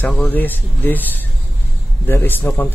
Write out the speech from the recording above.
Example, this there is no